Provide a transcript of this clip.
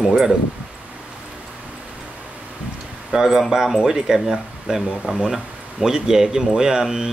Mũi ra được. Rồi gồm 3 mũi đi kèm nha. Đây một ba mũi nè, mũi dích dẹt với mũi.